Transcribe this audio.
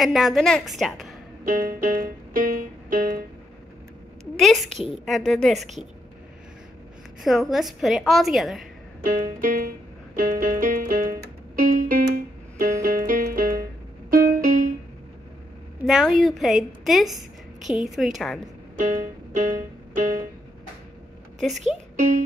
And now the next step. This key and then this key. So let's put it all together. Now you play this key 3 times. This key.